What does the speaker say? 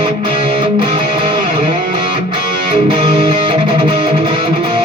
(no speech)